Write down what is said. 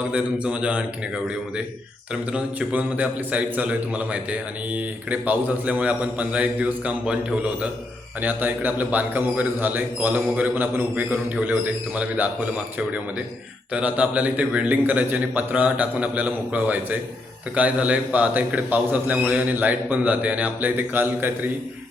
स्वागत आहे तुमचं माझ्या आणखीन एका व्हिडिओमध्ये. तर मित्रांनो, चिपळूणमध्ये आपली साईट चालू आहे, तुम्हाला माहिती आहे. आणि इकडे पाऊस असल्यामुळे आपण 15 एक दिवस काम बंद ठेवलं होतं. आणि आता इकडे आपलं बांधकाम वगैरे झालं आहे, कॉलम वगैरे पण आपण उभे करून ठेवले होते, तुम्हाला मी दाखवलं मागच्या व्हिडिओमध्ये. तर आता आपल्याला इथे वेल्डिंग करायची आणि पत्रा टाकून आपल्याला मोकळं व्हायचं आहे. तर काय झालं आहे, आता इकडे पाऊस असल्यामुळे आणि लाईट पण जाते आणि आपल्या इथे काल काहीतरी